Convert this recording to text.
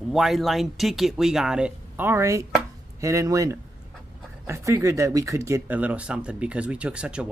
Wide line ticket, we got it. All right, hit and win. I figured that we could get a little something because we took such a